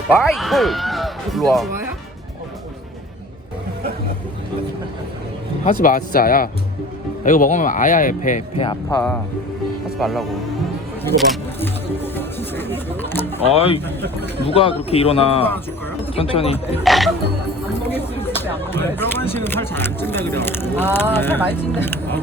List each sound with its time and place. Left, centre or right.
0.2 s speech: centre
5.8 s speech: left
10.0 s speech: centre
11.0 s single-lens reflex camera: centre
12.1 s a sound: centre
13.4 s speech: left
13.8 s speech: centre
14.4 s speech: left
16.8 s speech: centre